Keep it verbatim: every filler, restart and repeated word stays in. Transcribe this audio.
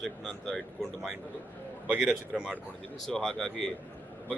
ಅಂತ ಇಟ್ಕೊಂಡು ಮೈಂಡಲ್ಲಿ ಬಘೀರ ಚಿತ್ರ ಮಾಡ್ಕೊಂಡಿದ್ದೀವಿ. ಸೊ ಹಾಗಾಗಿ.